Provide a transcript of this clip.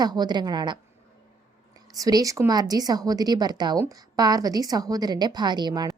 സഹോദരങ്ങളാണ്. സുരേഷ് കുമാർജി സഹോദരി ഭർത്താവും പാർവതി സഹോദരന്റെ ഭാര്യയുമാണ്.